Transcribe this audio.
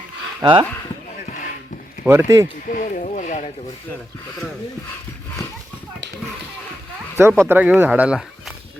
हा, वरती चल, पत्रा घेऊ झाडाला.